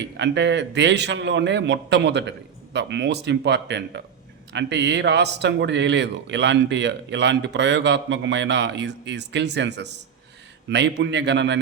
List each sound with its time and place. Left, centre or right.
0.0 s speech: right